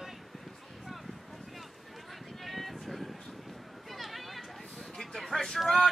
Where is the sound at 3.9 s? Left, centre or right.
Centre.